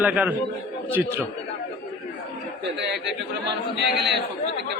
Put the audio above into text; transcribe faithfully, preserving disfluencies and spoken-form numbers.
এলাকার চিত্র। একটা করে মানুষ নিয়ে গেলে সব।